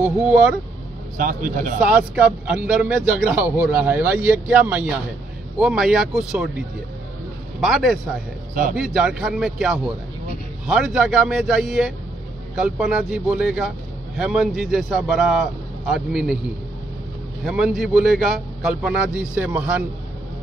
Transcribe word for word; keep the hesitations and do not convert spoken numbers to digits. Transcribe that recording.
बहू और सास में झगड़ा, सास का अंदर में झगड़ा हो रहा है। भाई ये क्या मैया है, वो मैया को छोड़ दीजिए। बात ऐसा है, अभी झारखंड में क्या हो रहा है, हर जगह में जाइए, कल्पना जी बोलेगा हेमंत जी जैसा बड़ा आदमी नहीं है, हेमंत जी बोलेगा कल्पना जी से महान।